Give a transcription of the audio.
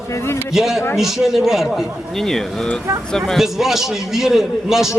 Я нічого не вартий. Ні, це ми. Без вашої віри в нашу.